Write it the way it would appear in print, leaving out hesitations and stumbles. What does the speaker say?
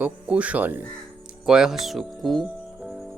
কুশল, কয় হস্য কু।